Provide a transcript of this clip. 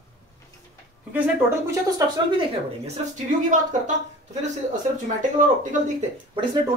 क्योंकि इसने टोटल पूछा तो स्ट्रक्चरल भी देखने पड़ेंगे। सिर्फ स्टीरियो की बात करता तो फिर सिर्फ ज्योमेट्रिकल और ऑप्टिकल दिखते, बट इसने।